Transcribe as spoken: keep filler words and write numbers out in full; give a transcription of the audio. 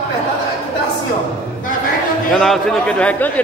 Apertada aqui tá assim, ó. Canal Sinuquinha do Recanto.